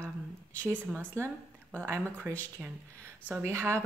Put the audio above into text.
She's a Muslim, well, I'm a Christian. So we have